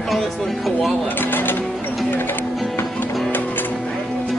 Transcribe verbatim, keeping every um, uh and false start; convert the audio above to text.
Call this one Koala.